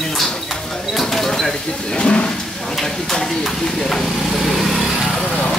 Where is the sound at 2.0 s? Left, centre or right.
Left.